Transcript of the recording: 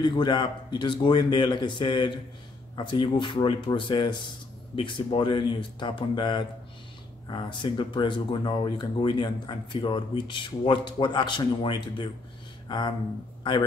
Good app. You just go in there, like I said, after you go through all the process, Bixby button, you tap on that, single press Google Now. You can go in there and figure out what action you want it to do. I